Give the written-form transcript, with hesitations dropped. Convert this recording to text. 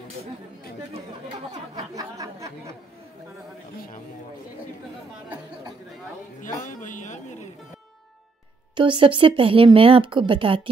तो सबसे पहले मैं आपको बताती